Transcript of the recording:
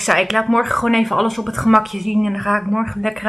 Ik laat morgen gewoon even alles op het gemakje zien. En dan ga ik morgen lekker